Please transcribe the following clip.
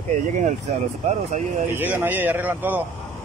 Que lleguen a los separos, ahí. Que lleguen ahí y arreglan todo.